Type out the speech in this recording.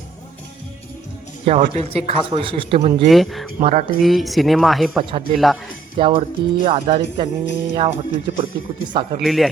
या हॉटेलचे खास वैशिष्ट्य म्हणजे मराठी सिनेमा आहे पछाडलेला, त्यावरती आधारित त्यांनी या हॉटेलची प्रतिकृती साकारलेली आहे.